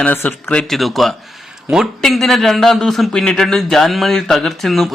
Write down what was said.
Subscribe ചെയ്ത് നോക്കുക. Voting ദിനം രണ്ടാം ദിവസം പിന്നിട്ടിട്ട് ജാൻമണിയിൽ തകർച്ചെന്നും.